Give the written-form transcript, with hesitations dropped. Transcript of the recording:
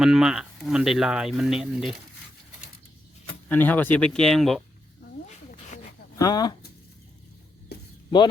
มันมาก มันได้หลาย มันแน่นเด้ อันนี้เฮาก็สิไปแกงบ่ เอา บ่